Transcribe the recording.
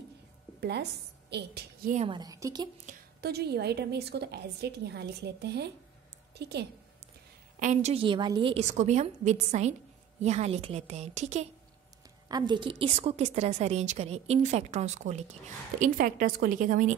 Plus 8, ये हमारा है, ठीक है। तो जो ये वाली टर्म है इसको तो एज it यहाँ लिख लेते हैं, ठीक है, एंड जो ये वाली है इसको भी हम विद साइन यहाँ लिख लेते हैं, ठीक है। अब देखिए इसको किस तरह से अरेंज करें इन फैक्टर्स को लेके, तो इन फैक्टर्स को लेके हम।